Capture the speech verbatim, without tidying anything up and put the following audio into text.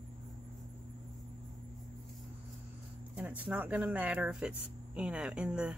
And it's not gonna matter if it's, you know, in the